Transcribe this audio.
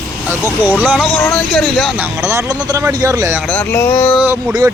അതിപ്പോൾ കൂടുതലാണോ കുറവാണോ എനിക്കറിയില്ല. ഞങ്ങളുടെ നാട്ടിലൊന്നും അത്ര മേടിക്കാറില്ല. ഞങ്ങളുടെ നാട്ടിൽ മുടി.